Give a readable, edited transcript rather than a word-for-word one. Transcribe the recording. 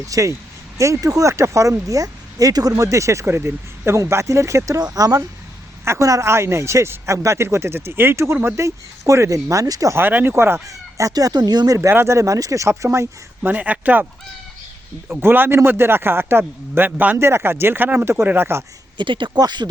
সেই এইটুকু একটা ফর্ম দিয়ে এইটুকুর মধ্যে শেষ করে দিন। এবং বাতিলের ক্ষেত্রেও আমার এখন আর আয় নাই, শেষ, বাতিল করতে চাচ্ছি, এইটুকুর মধ্যেই করে দিন। মানুষকে হয়রানি করা, এত এত নিয়মের বেড়াজালে মানুষকে সবসময় মানে একটা গোলামির মধ্যে রাখা, একটা বাঁধে রাখা, জেলখানার মতো করে রাখা, এটা একটা কষ্ট।